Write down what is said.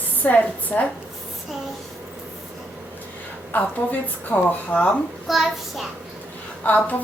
Serce. A powiedz kocham. Kocham. A powiedz.